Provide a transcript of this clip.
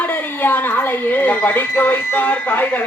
நாடறியா நாளையில் படிக்க வைத்தார் தாய்.